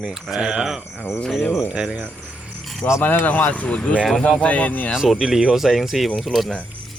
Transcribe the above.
นี่ ใส่แล้ว เอา ใส่เลยบ่ ใส่เลยครับ ว่ามันน่าจะฮอดสูตรอยู่ แม่น สูตรใส่นี่นะ สูตรอีหลีเขาใส่จังซี่ผงชูรสน่ะ